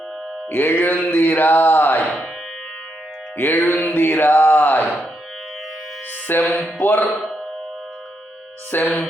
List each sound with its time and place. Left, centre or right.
0.5 s speech: left
3.3 s speech: left
3.9 s a sound: left
6.3 s speech: left
8.7 s speech: left